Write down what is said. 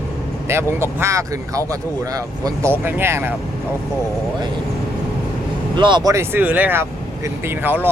แต่ผมกับผ้าขึ้นเขากระทู้นะครับฝนตกแห้งๆนะครับ โอ้โห ล้อบ่ได้ซื้อเลยครับ ขึ้นตีนเขาล้อ